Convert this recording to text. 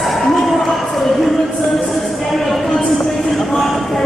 Liberal Arts for the Human Services Area of Concentration Art.